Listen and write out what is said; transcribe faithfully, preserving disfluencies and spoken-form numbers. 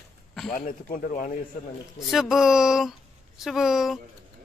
వాడిని ఎత్తుకుంటారు, వాడిని చేస్తారు, నన్ను ఎత్తుకుంటారు. సుబ్బు, సుబ్బు.